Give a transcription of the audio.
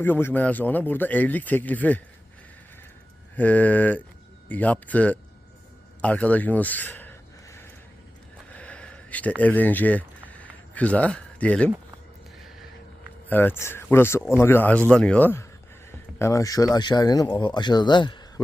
Yapıyormuş meğerse ona. Burada evlilik teklifi yaptı arkadaşımız işte evleneceği kıza diyelim. Evet, burası ona göre hazırlanıyor. Hemen şöyle aşağı inelim. O aşağıda da.